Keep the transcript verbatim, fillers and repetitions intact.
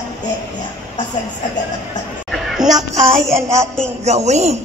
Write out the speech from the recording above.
Pandemya, kasagsagan ng pandemya, na kaya nating gawin.